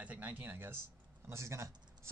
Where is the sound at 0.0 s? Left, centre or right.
Centre.